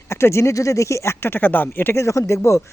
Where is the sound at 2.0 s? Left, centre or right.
Left.